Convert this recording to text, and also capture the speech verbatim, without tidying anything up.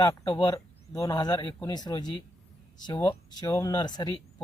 October दोन हजार एकोणीस रोजी शिव शिवम नर्सरी.